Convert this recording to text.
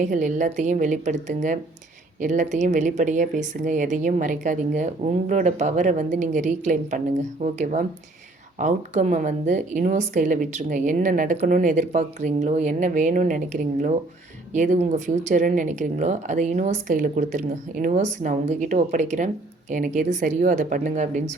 எல்லாத்தையும் வெளிப்படுத்துங்க, எல்லாத்தையும் வெளிப்படையாக பேசுங்க, எதையும் மறைக்காதீங்க. உங்களோட பவரை வந்து நீங்கள் ரீக்ளைம் பண்ணுங்கள், ஓகேவா? அவுட்கம்மை வந்து யூனிவர்ஸ் கையில் விட்டுருங்க. என்ன நடக்கணும்னு எதிர்பார்க்குறீங்களோ, என்ன வேணும்னு நினைக்கிறீங்களோ, எது உங்கள் ஃப்யூச்சருன்னு நினைக்கிறீங்களோ அதை யூனிவர்ஸ் கையில் கொடுத்துருங்க. யூனிவர்ஸ், நான் உங்ககிட்ட ஒப்படைக்கிறேன், எனக்கு எது சரியோ அதை பண்ணுங்க அப்படின்னு.